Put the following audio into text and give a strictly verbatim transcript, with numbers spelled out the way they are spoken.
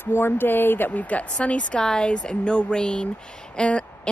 Warm day, that we've got sunny skies and no rain. And,